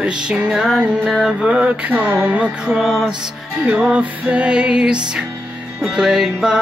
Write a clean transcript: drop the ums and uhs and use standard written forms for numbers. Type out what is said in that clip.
Wishing I never come across your face, plagued by.